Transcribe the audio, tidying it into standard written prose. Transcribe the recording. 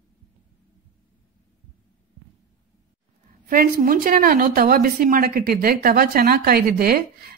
Friends, ಮುಂಚೆನೆ ನಾನು ತವಾ ಬಿಸಿ ಮಾಡಕ್ಕಿಟ್ಟಿದ್ದೆ. ತವಾ ಚೆನ್ನಾಗಿ ಕಾಯ್ದಿದ್ದೆ.